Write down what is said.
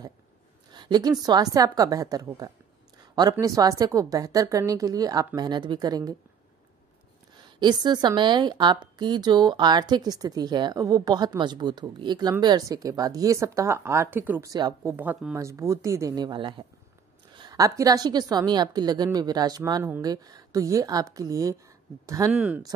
है, लेकिन स्वास्थ्य आपका बेहतर होगा और अपने स्वास्थ्य को बेहतर करने के लिए आप मेहनत भी करेंगे। इस समय आपकी जो आर्थिक स्थिति है वो बहुत मजबूत होगी। एक लंबे अरसे के बाद ये सप्ताह आर्थिक रूप से आपको बहुत मजबूती देने वाला है। आपकी राशि के स्वामी आपकी लगन में विराजमान होंगे, तो ये आपके लिए धन।